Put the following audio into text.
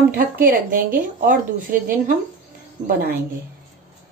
हम ढक के रख देंगे और दूसरे दिन हम बनाएंगे।